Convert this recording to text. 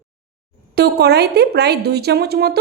তো কড়াইতে প্রায় 2 চামচ মতো